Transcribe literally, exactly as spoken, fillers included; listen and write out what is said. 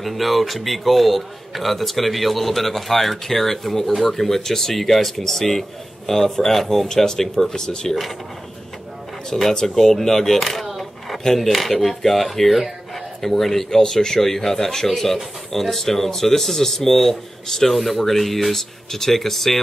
To know to be gold, uh, that's gonna be a little bit of a higher carat than what we're working with, just so you guys can see uh, for at-home testing purposes here. So that's a gold nugget pendant that we've got here, and we're gonna also show you how that shows up on the stone. So this is a small stone that we're gonna use to take a sample.